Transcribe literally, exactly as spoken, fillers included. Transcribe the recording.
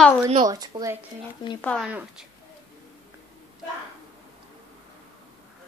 Pala noć, pogledajte, mi je pala noć.